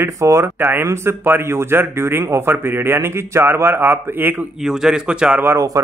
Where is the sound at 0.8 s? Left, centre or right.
Right.